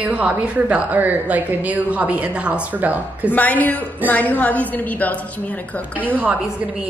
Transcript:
New hobby for Belle, or like a new hobby in the house for Belle. Cause my new hobby is gonna be Belle teaching me how to cook. My new hobby is gonna be